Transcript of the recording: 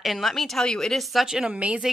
And let me tell you, it is such an amazing